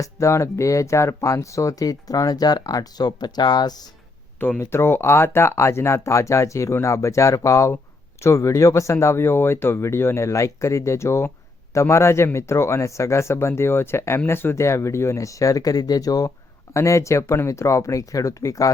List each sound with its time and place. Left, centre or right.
0.0 s speech: left
4.4 s speech: left
4.6 s speech: left
16.7 s speech: left